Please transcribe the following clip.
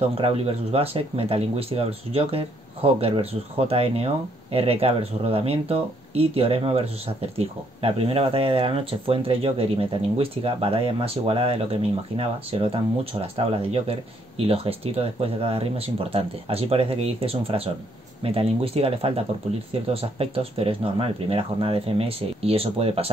Tom Crowley vs Basek, Metalingüística vs Joker, Joker vs JNO, RK vs Rodamiento y Teorema vs Acertijo. La primera batalla de la noche fue entre Joker y Metalingüística, batalla más igualada de lo que me imaginaba, se notan mucho las tablas de Joker y los gestitos después de cada rima es importante. Así parece que dices un frasón. Metalingüística le falta por pulir ciertos aspectos, pero es normal, primera jornada de FMS y eso puede pasar.